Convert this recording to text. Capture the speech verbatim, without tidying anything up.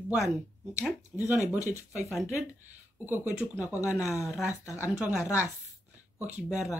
One, okay, this one I bought it five hundred. Huko kwetu kuna kwanga na rasta, anaitwanga ras kwa Kibera.